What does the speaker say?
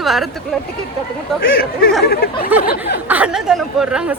வரத்துக்குள்ள டிக்கெட் கட்டுங்க, டோக்கன் கட்டுங்க, அன்னதானம் போடுறாங்க.